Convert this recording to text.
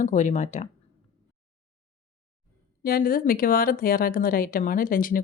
കോരി മാറ്റാം. ഞാനിത് മിക്കവാറും തയ്യാറാക്കുന്ന ഒരു ഐറ്റമാണ് ലഞ്ചിന്.